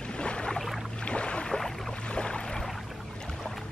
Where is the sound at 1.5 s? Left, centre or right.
Centre.